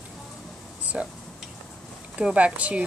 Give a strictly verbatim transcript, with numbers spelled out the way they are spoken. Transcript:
So go back to